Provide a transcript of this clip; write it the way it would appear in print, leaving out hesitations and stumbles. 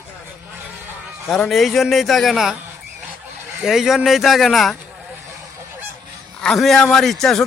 কারণ এই জন্যেই থাকে না, এই জন্যেই থাকে না। আমি আমার ইচ্ছা।